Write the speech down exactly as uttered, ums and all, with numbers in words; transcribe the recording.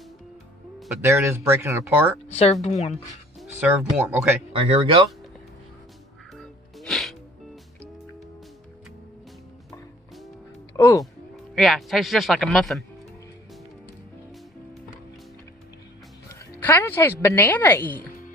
But there it is, breaking it apart. Served warm. Served warm. Okay, all right, here we go. Ooh, yeah, it tastes just like a muffin. Kind of tastes banana-y.